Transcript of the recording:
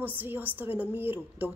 Svi ostave na miru, da u